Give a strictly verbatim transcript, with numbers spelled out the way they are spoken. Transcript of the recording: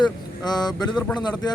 ആ, ബലിതർപ്പണം നടത്തിയാൽ.